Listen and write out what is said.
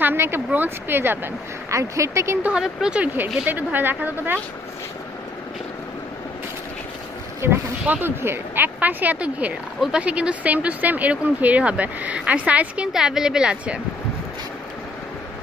সামনে একটা ব্রোঞ্জ পেয়ে যাবেন। আর ঘেরটা কিন্তু হবে প্রচুর ঘের। ঘেরটা একটু ধরে দেখা তো ভাইয়া, দেখেন কত ঘের, এক পাশে এত ঘের, ওই পাশে কিন্তু same to same এরকম ঘের হবে। আর সাইজ কিন্তু অ্যাভেলেবেল আছে।